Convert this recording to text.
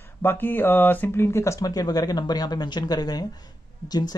बाकी सिंपली इनके customer care वगैरह के नंबर यहाँ पे मेंशन करे गए हैं, जिनसे।